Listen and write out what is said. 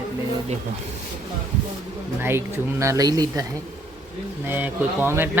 એટલે દેખો, નાઇક ઝૂમના લઈ લીધા છે ને કોઈ કોમેન્ટ.